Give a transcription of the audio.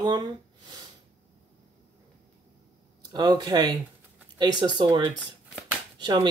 Okay. Ace of Swords. Show me.